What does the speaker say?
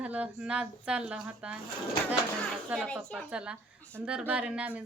झालं नाद चालला होता गार्डनला, चला पप्पा चला. पण दरबारीने आम्ही.